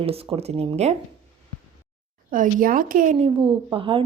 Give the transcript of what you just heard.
ತಿಳಿಸ್ಕೊಡ್ತೀನಿ ನಿಮಗೆ. ಯಾಕೆ ನೀವು ಪಹಾಡ್